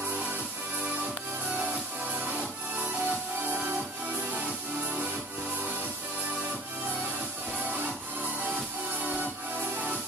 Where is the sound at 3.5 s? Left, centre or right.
Right.